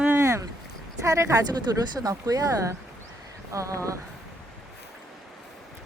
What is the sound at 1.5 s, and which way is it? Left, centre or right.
Speech, right.